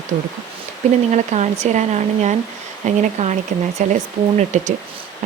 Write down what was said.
കൊടുക്കും. പിന്നെ നിങ്ങളെ കാണിച്ചു തരാനാണ് ഞാൻ ഇങ്ങനെ കാണിക്കുന്നത്, ചില സ്പൂൺ ഇട്ടിട്ട്.